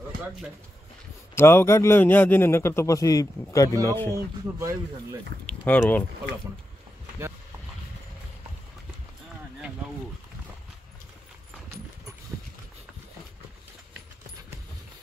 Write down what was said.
હા, કાઢી લેવી ત્યાં જઈને, નકર તો પછી કાઢી નાખશે. સારું, હાલો.